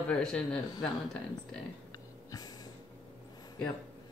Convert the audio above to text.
Version of Valentine's Day. Yep.